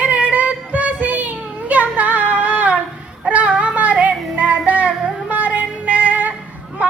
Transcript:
எடுத்த சிங்கம்தான். ராமர் என்ன தர்மர் என்ன.